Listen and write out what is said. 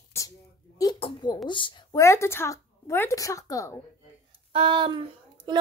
Equals, where the chalk go? You know.